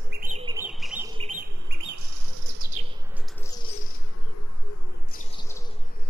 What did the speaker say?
(no speech)